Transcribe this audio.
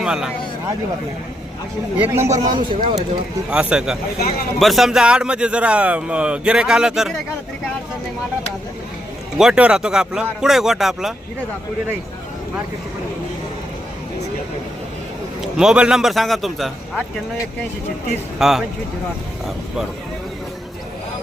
मला. अजिबात नाही. एक नंबर माणूस आहे व्यवहाराच्या बाबतीत. असं आहे का? बरं, समजा आडमध्ये जरा गिऱ्हाईक आला तर? गिऱ्हाईक आला तरी काय अडचण नाही, माल राहतो आपला. गोट्यावर राहतो का आपला? कुठे आहे गोटा आपला? इथे जा, पुढे नाही मार्केटच्या. मोबाईल नंबर सांगा तुमचा. 988136 2508. हा, बरोबर.